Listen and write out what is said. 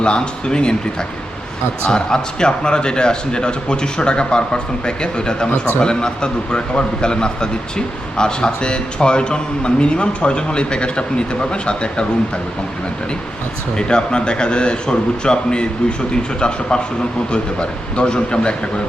Lunch, swimming entry থাকে। আর আজকে আপনারা যেটা আসছেন, যেটা হচ্ছে 2500 টাকা per person package, ওইটাতে আমরা সকালের নাস্তা, দুপুরের খাবার, বিকালের নাস্তা দিচ্ছি। আর সাথে 6 জন, মানে মিনিমাম 6 জন হলে এই প্যাকেজটা আপনি নিতে পারবেন। সাথে একটা রুম থাকবে কমপ্লিমেন্টারি। এটা আপনার দেখা যায় সর্বোচ্চ আপনি 200, 300, 400, 500 জন পর্যন্ত হতে পারে। 10 জনকে আমরা একটা করে।